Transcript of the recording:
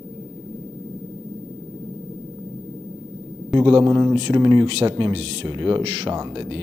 Uygulamanın sürümünü yükseltmemizi söylüyor. Şu anda değil.